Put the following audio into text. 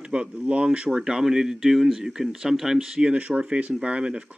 About the longshore dominated dunes you can sometimes see in the shoreface environment of